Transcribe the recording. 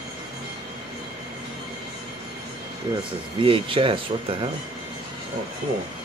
Yeah, it says VHS. What the hell? Oh, cool.